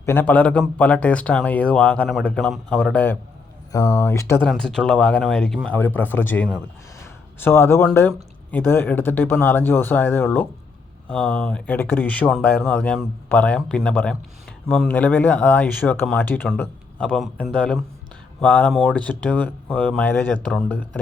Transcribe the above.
പിന്നെ പലർക്കും പല ടേസ്റ്റാണ്, ഏത് വാഹനം എടുക്കണം, അവരുടെ ഇഷ്ടത്തിനനുസരിച്ചുള്ള വാഹനമായിരിക്കും അവർ പ്രിഫർ ചെയ്യുന്നത്. സോ അതുകൊണ്ട് ഇത് എടുത്തിട്ട് ഇപ്പോൾ 4-5 ദിവസമായതേ ഉള്ളൂ. ഇടയ്ക്കൊരു ഇഷ്യൂ ഉണ്ടായിരുന്നു, അത് ഞാൻ പറയാം, പിന്നെ പറയാം. അപ്പം നിലവിൽ ആ ഇഷ്യൂ ഒക്കെ മാറ്റിയിട്ടുണ്ട്. അപ്പം എന്തായാലും വാഹനം ഓടിച്ചിട്ട് മൈലേജ് എത്ര ഉണ്ട്.